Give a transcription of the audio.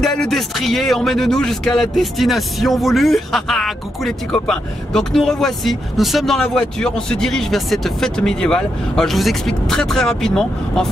Le destrier, emmène-nous jusqu'à la destination voulue. Coucou les petits copains. Donc nous revoici, nous sommes dans la voiture, on se dirige vers cette fête médiévale. Alors, je vous explique très très rapidement. En